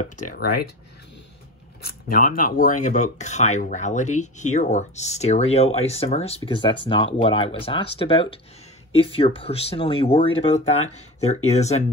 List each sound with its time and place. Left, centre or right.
0.3 s speech: left
2.0 s speech: left